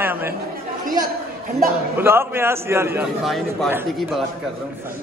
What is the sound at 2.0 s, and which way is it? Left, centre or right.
A man's voice, centre.